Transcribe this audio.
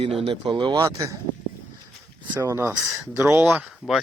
Не поливати. Це у нас дрова. Бачите.